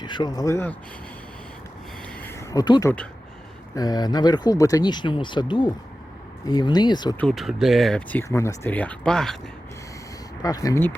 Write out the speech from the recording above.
Чи що, але отут, от, наверху в ботанічному саду і вниз, отут, де в цих монастирях, пахне. Пахне. Мені.